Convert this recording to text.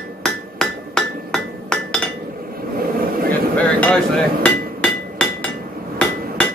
We're getting very close there.